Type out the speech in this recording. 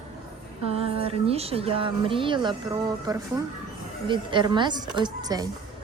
Раніше я мріяла про парфум від Hermes, ось цей.